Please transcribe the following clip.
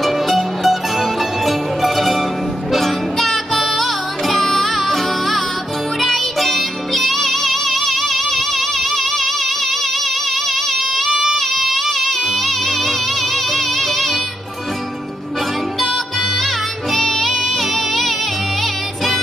Canta con bravura y temple. Cuando cantes.